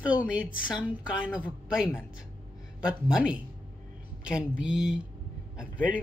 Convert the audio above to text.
Still need some kind of a payment, but money can be a very,